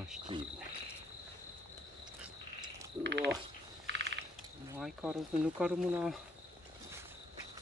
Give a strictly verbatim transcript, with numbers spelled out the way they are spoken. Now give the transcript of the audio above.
匹いるね。うわ、もう相変わらずぬかるむな。